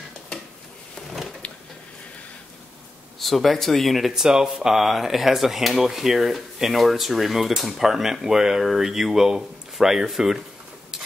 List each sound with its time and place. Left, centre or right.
1.4 s a sound: left
3.2 s speech: centre
4.1 s speech: centre